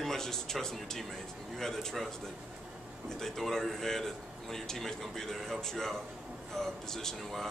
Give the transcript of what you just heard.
Pretty much just trusting your teammates. When you have that trust that if they throw it over your head, that one of your teammates going to be there, it helps you out positioning wise.